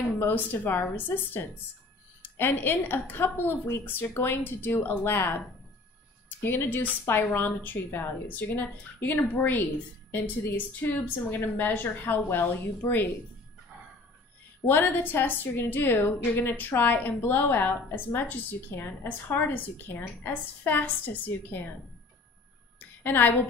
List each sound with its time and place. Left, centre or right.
0.2 s a woman's voice: left
3.6 s a woman's voice: left
14.7 s a woman's voice: left
22.8 s a sound: left